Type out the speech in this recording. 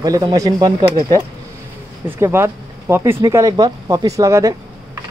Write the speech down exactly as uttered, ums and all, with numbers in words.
पहले तो मशीन बंद कर देते हैं, इसके बाद वापस निकाल, एक बार वापस लगा दे।